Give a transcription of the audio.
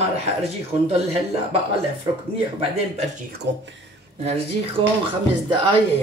رح ارجيكم ضل هلا بقى لافرك منيح وبعدين برجيكم. ارجيكم 5 دقايق.